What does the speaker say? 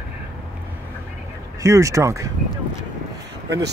Huge trunk. When the